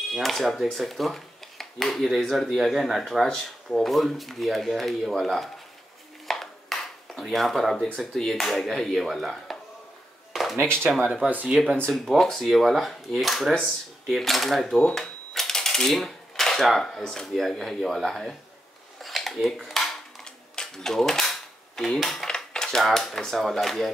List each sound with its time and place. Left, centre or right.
0.1 s speech: centre
6.2 s a sound: centre
7.7 s speech: centre
10.3 s a sound: centre
10.9 s speech: centre
11.5 s speech: right
12.0 s speech: centre
15.0 s typewriter: centre
17.3 s speech: centre
18.9 s dishes: centre
19.8 s cap gun: centre
22.8 s speech: centre